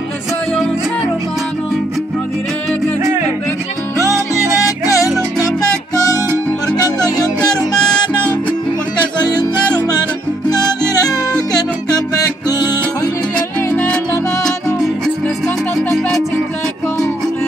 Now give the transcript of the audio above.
Que soy un ser humano, no diré que nunca peco. No diré que nunca peco, porque soy un ser humano, porque soy un ser humano, no diré que nunca peco. Con mi violín en la mano, les canto el tepechinteco.